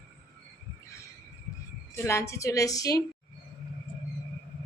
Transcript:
তো লাঞ্চে চলে এসেছি।